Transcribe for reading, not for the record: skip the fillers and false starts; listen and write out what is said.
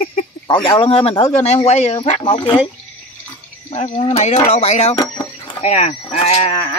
Còn dầu luôn thôi mình thử cho anh em quay phát một gì. Cái này đâu lộ bậy đâu. Đây nè.